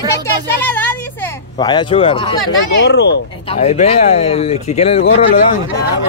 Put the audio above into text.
Que se le da, dice. Vaya, Sugar. Sugar, dale. El gorro. Ahí vea, si quiere el gorro lo dan.